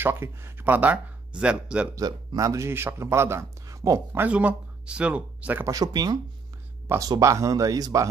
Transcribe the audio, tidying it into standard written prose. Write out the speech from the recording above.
Choque de paladar, 0, 0, 0. Nada de choque no paladar. Bom, mais uma, selo Zeca Pachopinho. Passou barrando aí, esbarrando.